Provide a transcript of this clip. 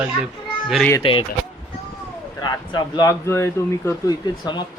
वाजले घरी येता येता. तर आजचा ब्लॉग जो आहे तो मी करतो इथेच समाप्त.